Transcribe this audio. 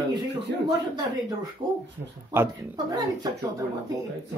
И жениху, может, даже и дружку. Вот понравится кто-то, вот и.